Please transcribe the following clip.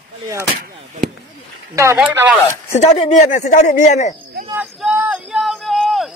စစ်ကြောင်းတွေပြေးရမယ်၊ စစ်ကြောင်းတွေပြေးရမယ်။